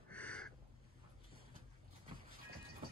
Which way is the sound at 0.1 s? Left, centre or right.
Centre.